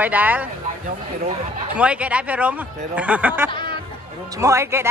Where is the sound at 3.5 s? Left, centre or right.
Centre.